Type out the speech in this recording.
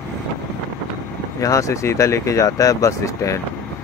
यहाँ से सीधा लेके जाता है बस स्टैंड।